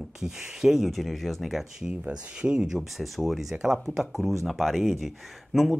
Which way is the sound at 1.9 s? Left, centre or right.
Right.